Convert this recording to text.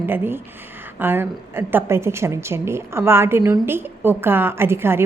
అది తప్పైతే క్షమించండి. వాటి నుండి ఒక అధికారి.